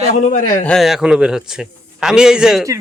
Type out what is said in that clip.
হ্যাঁ, এখনো বের হচ্ছে। আমি এই যে।